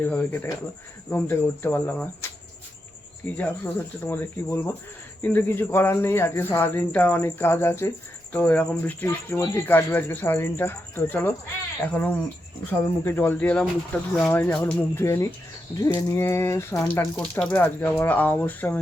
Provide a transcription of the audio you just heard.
এইভাবে কেটে গেল, ঘুম থেকে উঠতে পারলাম না। কী যে আফসোস হচ্ছে তোমাদের কি বলবো, কিন্তু কিছু করার নেই। আজকে সারাদিনটা অনেক কাজ আছে, তো এরকম বৃষ্টি বৃষ্টির মধ্যেই কাটবে আজকে সারাদিনটা। তো চলো, এখনও সবে মুখে জল দিয়ে এলাম, মুখটা ধোয়া হয়নি, এখনও মুখ ধুয়ে নিই, ধুয়ে নিয়ে স্নান টান করতে হবে। আজকে আবার অমাবস্যা।